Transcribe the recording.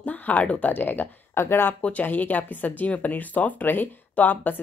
उतना हार्ड होता जाएगा। अगर आपको चाहिए कि आपकी सब्जी में पनीर सॉफ्ट रहे तो आप बस।